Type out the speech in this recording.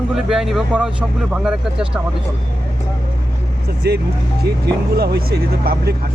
গুলি বেআইনিভাবে করা হয়, সবগুলি ভাঙার একটা চেষ্টা আমাদের চলবে। যে রুট, যে ড্রেনগুলো হয়েছে, এটা পাবলিক।